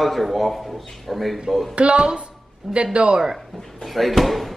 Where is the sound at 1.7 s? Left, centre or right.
Right.